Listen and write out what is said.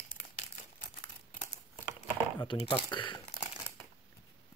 あと2パック。